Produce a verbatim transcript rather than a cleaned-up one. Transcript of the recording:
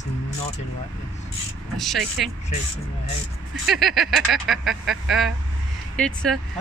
Nodding like this. Shaking. Shaking her head. It's a.